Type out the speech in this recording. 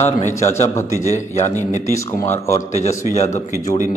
बिहार में चाचा भतीजे यानी नीतीश कुमार और तेजस्वी यादव की जोड़ी ने।